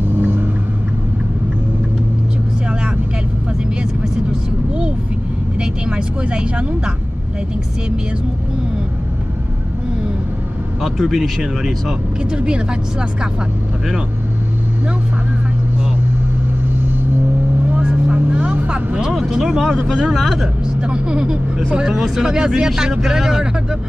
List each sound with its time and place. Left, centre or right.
0.2 s vehicle: right
4.3 s vehicle: right
10.8 s speech: centre
12.3 s speech: centre
17.8 s vehicle: centre
19.1 s speech: centre
20.2 s speech: centre
20.6 s speech: centre